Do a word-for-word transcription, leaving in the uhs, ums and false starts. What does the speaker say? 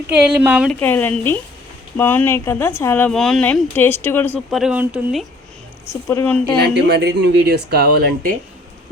కాయలు మామిడికాయలండి, బాగున్నాయి కదా, చాలా బాగున్నాయి. టేస్ట్ కూడా సూపర్గా ఉంటుంది, సూపర్గా ఉంటాయి. ఇలాంటి మరిన్ని వీడియోస్ కావాలంటే.